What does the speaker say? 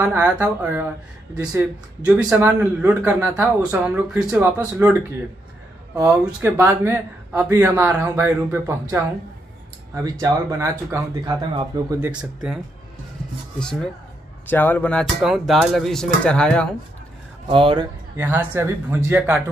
आया था, जैसे जो भी सामान लोड करना था वो सब हम लोग फिर से वापस लोड किए। और उसके बाद में अभी हम आ रहा हूँ भाई, रूम पे पहुँचा हूँ। अभी चावल बना चुका हूँ, दिखाता हूँ आप लोगों को, देख सकते हैं इसमें चावल बना चुका हूँ, दाल अभी इसमें चढ़ाया हूँ और यहाँ से अभी भुजिया काटूँ।